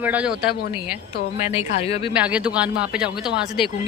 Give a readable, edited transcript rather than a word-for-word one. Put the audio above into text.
वड़ा जो होता है वो नहीं है, तो मैं नहीं खा रही हूँ अभी। मैं आगे दुकान वहाँ पे जाऊँगी तो वहाँ से देखूँगी।